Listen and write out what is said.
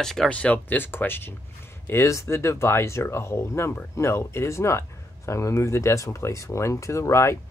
Ask ourselves this question. Is the divisor a whole number? No, it is not. So I'm going to move the decimal place 1 to the right.